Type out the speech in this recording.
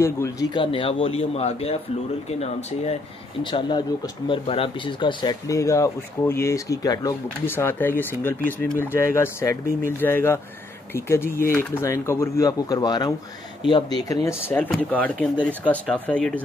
ये गुलजी का नया वॉल्यूम आ गया है, फ्लोरल के नाम से है। इंशाल्लाह जो कस्टमर 12 पीसेस का सेट लेगा उसको ये इसकी कैटलॉग बुक भी साथ है, ये सिंगल पीस भी मिल जाएगा, सेट भी मिल जाएगा। ठीक है जी, ये एक डिज़ाइन का ओवरव्यू आपको करवा रहा हूँ। ये आप देख रहे हैं सेल्फ जकार्ड के अंदर इसका स्टफ़ है। ये।